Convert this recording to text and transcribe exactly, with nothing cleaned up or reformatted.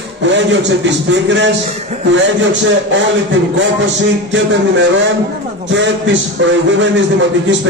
Που έδιωξε τις πίκρες, που έδιωξε όλη την κόπωση και των ημερών και της προηγούμενης δημοτικής.